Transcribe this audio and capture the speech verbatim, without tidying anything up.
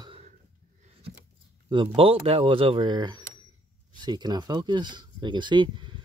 The bolt that was over, see, can I focus? You can see.